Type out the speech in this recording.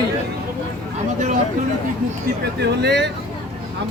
আমাদের অর্থনৈতিক মুক্তি পেতে হলে।